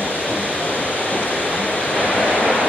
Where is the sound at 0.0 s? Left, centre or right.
Left.